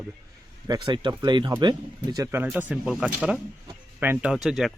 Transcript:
Back সাইডটা plane হবে, নিচের প্যানেলটা সিম্পল কাজ করা। প্যান্টটা হচ্ছে জ্যাক।